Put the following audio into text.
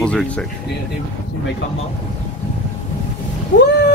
Zriceš. They may come out.